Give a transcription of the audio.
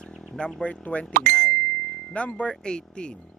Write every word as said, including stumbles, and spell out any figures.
Number twenty-nine, number eighteen,